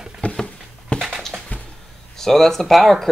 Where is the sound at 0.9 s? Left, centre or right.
Left.